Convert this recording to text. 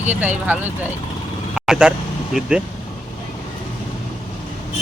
তাই ভালো চাই। তার বিরুদ্ধে।